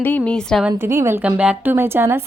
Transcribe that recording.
Me స్రవంతిని. Welcome back to my channel.